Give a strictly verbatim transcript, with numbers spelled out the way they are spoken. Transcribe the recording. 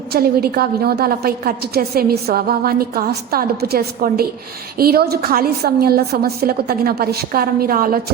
విచ్చలవిడిగా వినోదాలపై ఖర్చు చేసే మీ స్వభావాన్ని కాస్త అదుపు చేసుకోండి. ఈ రోజు ఖాళీ సమయంలో సమస్యలకు తగిన పరిష్కారం మీరు ఆలోచి.